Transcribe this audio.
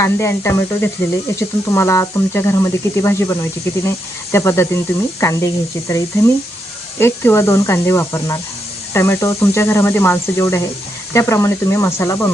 कांदे आणि टोमॅटो घेतलेले. याच्यातून तुम्हाला तुमच्या घरामध्ये किती भाजी बनवायची किती नाही त्या पद्धतीने तुम्ही कांदे घ्यायचे. तर इथे मी 1 किंवा 2 कांदे वापरणार. टोमॅटो तुमच्या घरामध्ये माणसं जेवढे आहे त्याप्रमाणे तुम्ही मसाला बनवू.